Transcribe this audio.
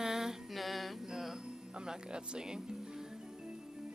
No, no. I'm not good at singing.